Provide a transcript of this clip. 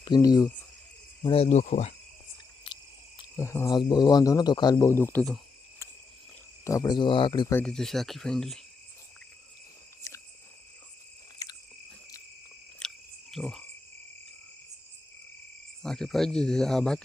પીંડિયું મળે દુખવા. આજ બહુ વાંધો નહોતો, કાલ બહુ દુખતું હતું. તો આપણે જો આ આકડી પાઈ દીધી છે આખી ફાઇનલી. જો આખી પાઈ દીધી છે, આ બાકી.